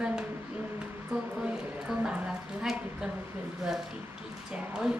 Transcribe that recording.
Cô bảo là chú Hạnh cần một quyển vở ký cháo.